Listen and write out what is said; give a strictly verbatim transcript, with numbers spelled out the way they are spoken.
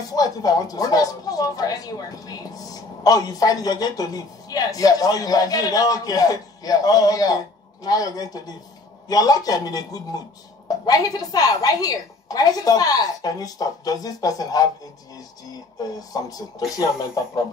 Sweat if I want to sweat. Just pull over anywhere, please. Oh, you find you're going to leave. Yes. Yes. Oh, you Just get agreed. Oh, okay. Yeah, yeah, yeah. Oh, okay. Now you're going to leave. You're lucky I'm in a good mood. Right here to the side. Right here. Right here to Stop. the side. Can you stop? Does this person have A D H D uh, something? Does she have mental problem?